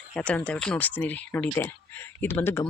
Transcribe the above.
ಯಾವ ಥರ ಅಂತ ಹೇಳ್ಬಿಟ್ಟು ನೋಡಿಸ್ತೀನಿ ರೀ. ನೋಡಿ, ಇದೆ. ಇದು ಬಂದು.